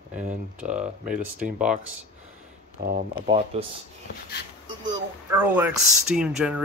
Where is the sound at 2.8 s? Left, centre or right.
Right.